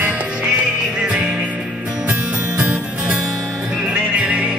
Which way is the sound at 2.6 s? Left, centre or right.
Centre.